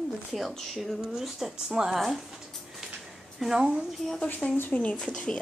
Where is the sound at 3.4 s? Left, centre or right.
Centre.